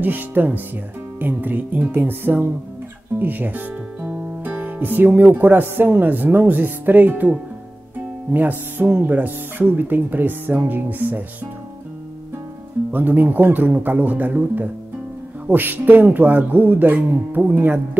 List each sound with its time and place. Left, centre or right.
0.0 s speech: right
12.9 s speech: right